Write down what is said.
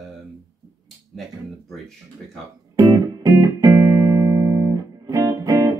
Neck and the bridge pickup.